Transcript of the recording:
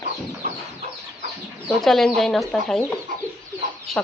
তো চলেন যাই নাস্তা খাই।